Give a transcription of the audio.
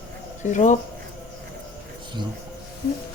Sirup. Sirup.